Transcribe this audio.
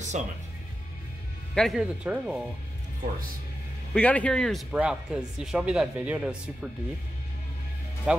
Summit. Gotta hear the turbo. Of course. We gotta hear yours breath, because you showed me that video and it was super deep. That